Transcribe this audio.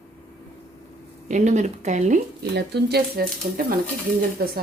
ఎండుమిరపకాయల్ని ఇలా తుంచేసి వేసుకుంటే మనకి గింజలతో సహా.